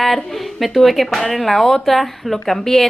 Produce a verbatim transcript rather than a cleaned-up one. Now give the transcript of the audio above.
Me tuve que parar en la otra, lo cambié.